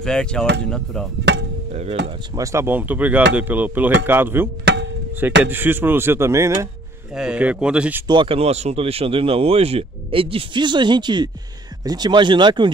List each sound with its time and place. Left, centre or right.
0.0 s speech: centre
1.3 s chop: right
1.7 s speech: right
2.0 s speech: centre
8.1 s speech: right